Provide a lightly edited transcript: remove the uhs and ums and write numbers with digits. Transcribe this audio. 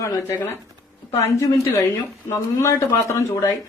വെച്ചേക്കണേ. ഇപ്പൊ 5 മിനിറ്റ് കഴിഞ്ഞു. നന്നായിട്ട് പാത്രം ചൂടായി.